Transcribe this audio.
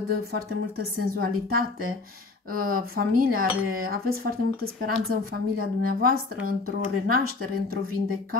Foarte multă senzualitate. Familia aveți foarte multă speranță în familia dumneavoastră, într-o renaștere, într-o vindecare.